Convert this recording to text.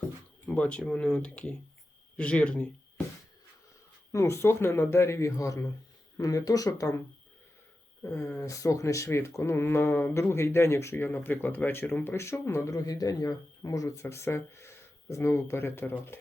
Бачимо, вони отакі жирні. Ну, сохне на дереві гарно. Ну, не то, що там сохне швидко. Ну, на другий день, якщо я, наприклад, вечором прийшов, на другий день я можу це все знову перетирати.